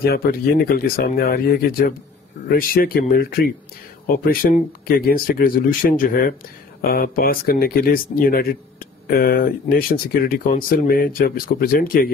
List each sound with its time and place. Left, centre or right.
0.0 s speech: left